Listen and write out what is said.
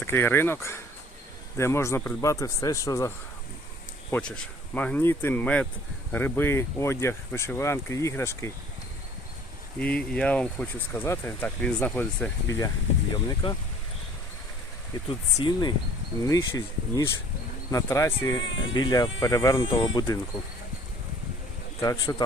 Такий ринок, де можна придбати все, що захочеш. Магніти, мед, гриби, одяг, вишиванки, іграшки. І я вам хочу сказати, так, він знаходиться біля підйомника. І тут ціни нижчі, ніж на трасі біля перевернутого будинку. Так що так.